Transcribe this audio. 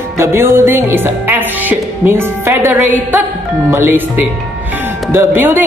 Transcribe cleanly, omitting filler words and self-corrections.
The building is a F shape, means Federated Malay State. The building